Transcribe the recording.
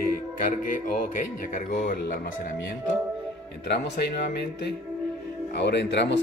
Cargue, ok, ya cargó el almacenamiento. Entramos ahí nuevamente. Ahora entramos.